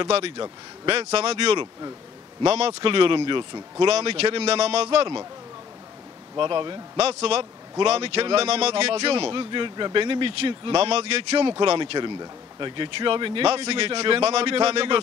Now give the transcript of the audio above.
Arayacaksın. Ben sana diyorum. Namaz kılıyorum diyorsun. Kur'an-ı Kerim'de namaz var mı? Var abi. Nasıl var? Kur'an-ı Kerim'de namaz geçiyor mu? Kıl diyor, benim için kıl. Namaz geçiyor mu Kur'an-ı Kerim'de? Ya geçiyor abi. Niye Nasıl geçiyor? Bana bir tane göster.